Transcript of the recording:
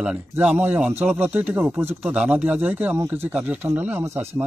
ଯେ ଆମ ଏ ଅଞ୍ଚଳ ପ୍ରତି ଟିକେ ଉପଯୁକ୍ତ ଧ୍ୟାନ ଦିଆଯାଇକି ଆମକୁ କିଛି କାର୍ଯ୍ୟାନୁଷ୍ଠାନ ନେଲେ ଆମ ଚାଷୀମାନେ।